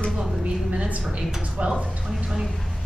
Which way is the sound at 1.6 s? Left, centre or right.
Right.